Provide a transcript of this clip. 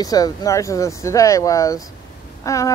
Of narcissists today was, I don't